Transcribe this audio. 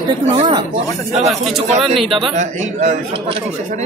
দাদা কিছু করার নেই দাদা। এই সাঁতরাগাছি স্টেশনে।